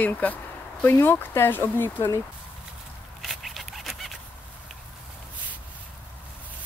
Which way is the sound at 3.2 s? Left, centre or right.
Centre.